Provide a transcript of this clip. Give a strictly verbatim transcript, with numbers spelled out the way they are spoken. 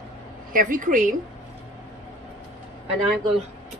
Heavy cream. And I'm going to